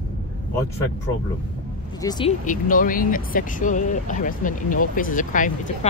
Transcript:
Attract problem. Did you see? Ignoring sexual harassment in your workplace is a crime. It's a crime.